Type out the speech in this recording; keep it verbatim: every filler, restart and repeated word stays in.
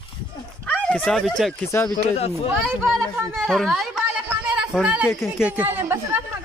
ኪሳ ብቻ ኪሳ ብቻ። አይ ባለ ካሜራ፣ አይ ባለ ካሜራ። ሆርን ኬ ኬ ኬ ኬ። በስርዓት።